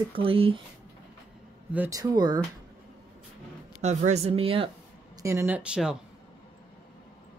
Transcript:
Basically, the tour of Resin Me Up in a nutshell.